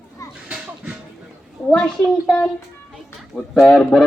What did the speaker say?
Washington. उत्तर बरोबर.